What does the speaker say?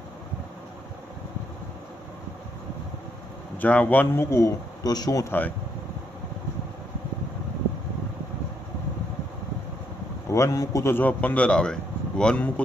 જ્યાં 1 મૂકું તો શું થાય? 1 મૂકું તો જવાબ 15 આવે, 1 મૂકું.